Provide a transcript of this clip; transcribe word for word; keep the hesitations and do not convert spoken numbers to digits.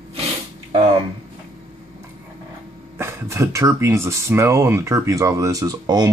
Um, the terpenes, the smell and the terpenes off of this is almost.